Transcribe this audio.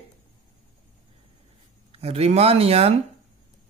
Riemannian.